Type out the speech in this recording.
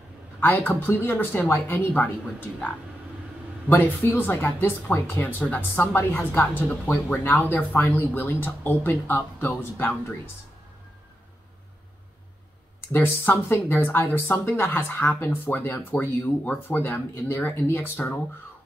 I completely understand why anybody would do that. But it feels like at this point, Cancer, that somebody has gotten to the point where now they're finally willing to open up those boundaries. There's either something that has happened for them, for you or for them in the external,